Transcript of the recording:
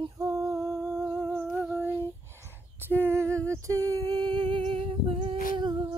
High, to thee will.